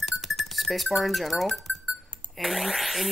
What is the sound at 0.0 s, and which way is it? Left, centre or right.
Music, centre.